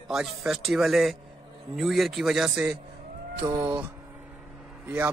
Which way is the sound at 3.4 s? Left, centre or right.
Right.